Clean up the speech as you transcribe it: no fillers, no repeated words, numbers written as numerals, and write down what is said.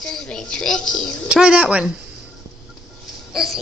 This is very tricky. Try that one.